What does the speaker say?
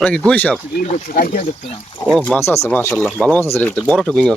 ওটা কি গুই সাপ? ও মাছ আছে মাশাআল্লাহ, ভালো মাছ আছে এর ভিতরে, বড় একটা গুই।